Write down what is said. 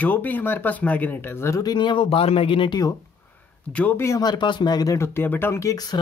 जो भी हमारे पास मैग्नेट है, ज़रूरी नहीं है वो बार मैग्नेट ही हो, जो भी हमारे पास मैग्नेट होती है बेटा उनकी एक